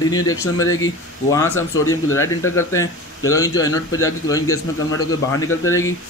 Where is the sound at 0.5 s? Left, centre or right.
Left.